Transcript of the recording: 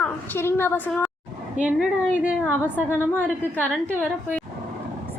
சரிங்களா பசங்க? என்னடா இது அவசகனமாக இருக்குது, கரண்ட்டு வேற போய்.